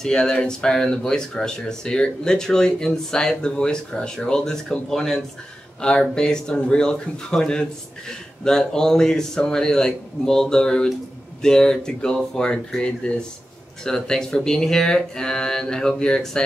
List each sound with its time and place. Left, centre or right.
0.0 s speech: centre